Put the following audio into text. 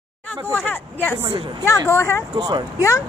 Yeah, go ahead. Yes. Yeah, go ahead. Go for it. Yeah.